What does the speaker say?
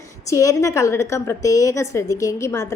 ചേരുന്ന കളർ എടുക്കാൻ പ്രത്യേകം ശ്രദ്ധിക്കുക, എങ്കിൽ മാത്രമേ.